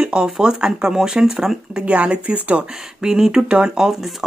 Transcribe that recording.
Offers and promotions from the Galaxy Store. We need to turn off this.